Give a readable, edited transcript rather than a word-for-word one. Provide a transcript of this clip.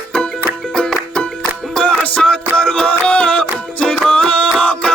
বাসা করব চিরকাল।